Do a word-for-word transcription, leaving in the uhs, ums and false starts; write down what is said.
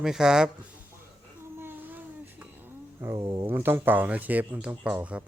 ไหมครับ โอ้มันต้องเป่านะเชฟ มันต้องเป่าครับ